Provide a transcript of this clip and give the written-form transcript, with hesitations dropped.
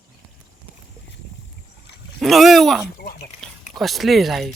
अरे वा, कसले साईज.